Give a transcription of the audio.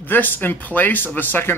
This in place of a second